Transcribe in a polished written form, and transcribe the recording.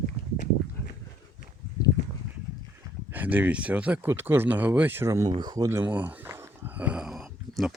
Дивіться, отак от кожного вечора ми виходимо на